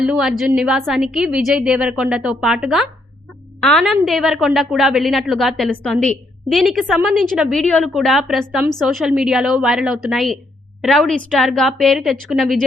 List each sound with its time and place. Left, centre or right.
0.0 s a woman's voice: centre